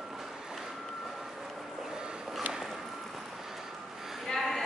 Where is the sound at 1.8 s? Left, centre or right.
Centre.